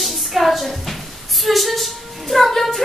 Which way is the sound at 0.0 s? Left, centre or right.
Centre.